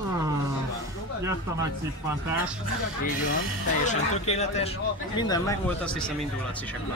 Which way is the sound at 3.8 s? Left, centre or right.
Left.